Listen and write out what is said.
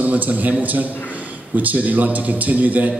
Tournament in Hamilton. We'd certainly like to continue that.